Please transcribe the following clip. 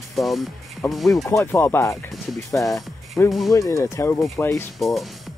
From, I mean, we were quite far back, to be fair. I mean, we weren't in a terrible place, but